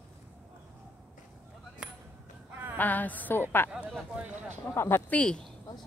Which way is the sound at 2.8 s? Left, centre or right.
Left.